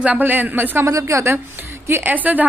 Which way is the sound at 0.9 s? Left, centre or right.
Right.